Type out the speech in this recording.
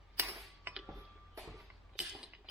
(no speech)